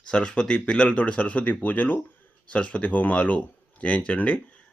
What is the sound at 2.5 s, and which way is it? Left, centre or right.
Speech, left.